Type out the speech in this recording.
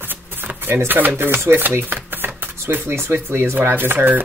And it's coming through swiftly. Swiftly, swiftly is what I just heard.